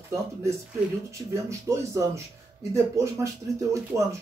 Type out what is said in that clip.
Portanto, nesse período tivemos 2 anos e depois mais 38 anos.